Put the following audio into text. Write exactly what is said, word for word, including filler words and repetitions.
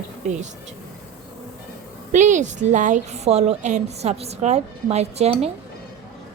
Paste. Please like, follow and subscribe my channel.